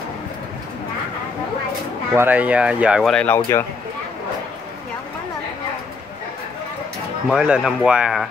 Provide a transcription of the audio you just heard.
Qua đây dời qua đây lâu chưa? Dạ, mới lên hôm qua. Mới lên hôm qua hả?